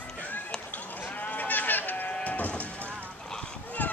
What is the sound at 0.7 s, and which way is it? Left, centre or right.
Sheep, left.